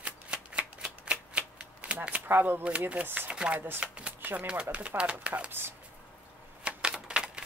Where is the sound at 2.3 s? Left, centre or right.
Right.